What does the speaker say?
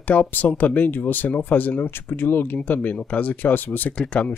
Tem a opção também de você não fazer nenhum tipo de login também. No caso aqui, ó, se você clicar no